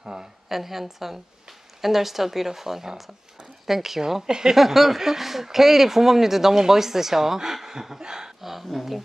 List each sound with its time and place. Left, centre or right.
0.0 s a woman's voice: centre
0.5 s a woman's voice: centre
8.5 s a woman's voice: centre